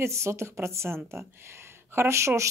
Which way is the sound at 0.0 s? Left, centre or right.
Right.